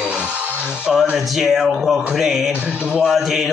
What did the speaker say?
On the jail clean, what.